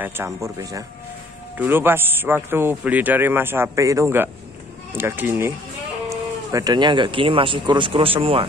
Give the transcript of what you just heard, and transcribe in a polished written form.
Saya campur biasanya. Dulu pas waktu beli dari Mas HP itu enggak gini. Badannya enggak gini, masih kurus-kurus semua.